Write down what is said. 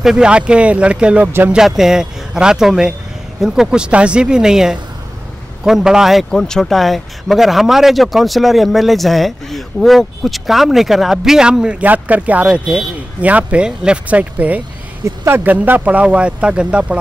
पे भी आके लड़के लोग जम जाते हैं रातों में, इनको कुछ तहजीब ही नहीं है, कौन बड़ा है कौन छोटा है। मगर हमारे जो काउंसलर MLAs हैं वो कुछ काम नहीं कर रहे। अभी हम याद करके आ रहे थे, यहाँ पे लेफ़्ट साइड पे इतना गंदा पड़ा हुआ है, इतना गंदा पड़ा।